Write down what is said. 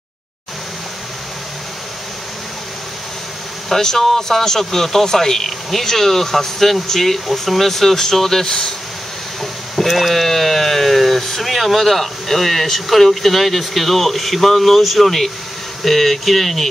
大正三色東西28センチオスメス不詳です。墨はまだ、しっかり起きてないですけど、非番の後ろに、綺麗に。